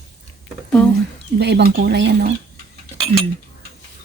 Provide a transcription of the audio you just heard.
Oh. Iba-ibang kulay ano.